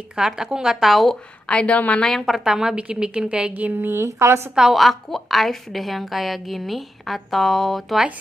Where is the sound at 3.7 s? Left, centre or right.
Right.